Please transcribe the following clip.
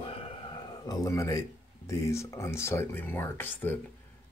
Eliminate these unsightly marks that